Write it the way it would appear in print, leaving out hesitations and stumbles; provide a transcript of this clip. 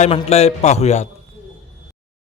म्हटलंय पाहूयात.